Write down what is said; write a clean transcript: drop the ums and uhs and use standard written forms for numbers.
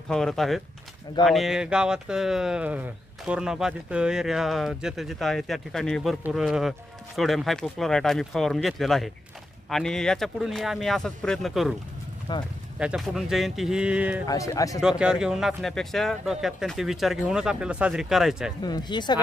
फवारत आहेत. आणि गावात कोरोनाबाधित एरिया जिथं जिथं आहे त्या ठिकाणी भरपूर सोडियम हायपोक्लोराईड आम्ही फवारून घेतलेला आहे. आणि याच्या पुढूनही आम्ही असाच प्रयत्न करू. याच्या पुढून जयंती ही डोक्यावर घेऊन नाचण्यापेक्षा डोक्यात त्यांचे विचार घेऊनच आपल्याला साजरी करायची आहे. ही.